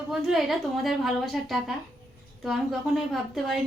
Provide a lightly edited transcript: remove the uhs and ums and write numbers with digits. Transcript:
বন্ধুরা, এটা তোমাদের ভালোবাসার টাকা। তো আমি কখনোই ভাবতে পারিনি।